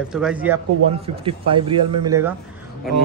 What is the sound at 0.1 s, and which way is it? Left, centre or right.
Speech, centre.